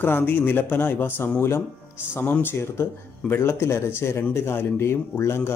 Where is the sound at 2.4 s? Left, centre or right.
Left.